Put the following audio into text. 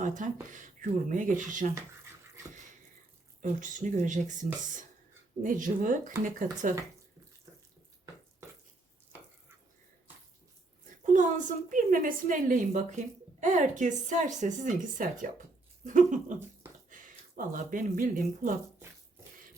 Zaten yoğurmaya geçeceğim. Ölçüsünü göreceksiniz. Ne cıvık ne katı. Kulağınızın bir memesini elleyin bakayım. Eğer ki sertse sizinki sert yapın. Vallahi benim bildiğim kulak.